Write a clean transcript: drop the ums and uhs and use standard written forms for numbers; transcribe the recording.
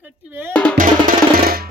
ಕಟ್ಟಿವೆ.